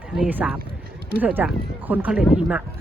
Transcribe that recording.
ทะเลสาบรู้สึกจะคนเขาเล่นหิมะ